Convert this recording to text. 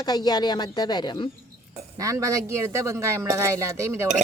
கையாலே அமர்த்த வரும். நான் வதக்கி எடுத்த வெங்காயம் மிளகாய் எல்லாத்தையும் இதோட.